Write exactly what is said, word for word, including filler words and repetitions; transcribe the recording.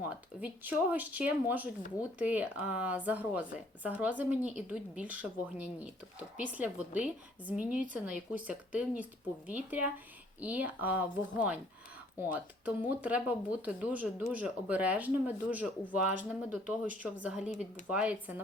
От. Від чого ще можуть бути а, загрози? Загрози мені йдуть більше вогняні, тобто після води змінюється на якусь активність повітря і а, вогонь. От. Тому треба бути дуже-дуже обережними, дуже уважними до того, що взагалі відбувається.